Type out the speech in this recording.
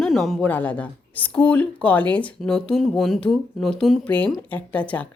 নম্বর আলাদা। School, college, নতুন বন্ধু, নতুন প্রেম, একটা চাকরি।